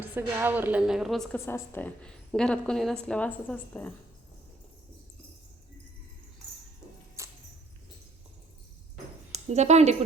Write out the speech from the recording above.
सगळं आवरलं मी. रोज कसं असतंय, घरात कोणी नसल्यावर असंच असतंय. जा भांडी.